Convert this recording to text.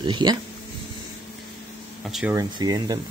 Here. That's your MCA indent.